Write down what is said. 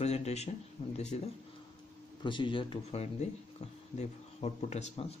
Presentation, and this is the procedure to find the output response.